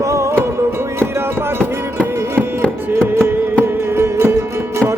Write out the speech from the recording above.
বল ঘুইরা পাখির পিছে।